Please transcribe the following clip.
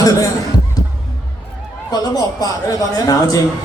เนี่ย ก่อนแล้วบอกปากเลยตอนนี้ หนาวจริง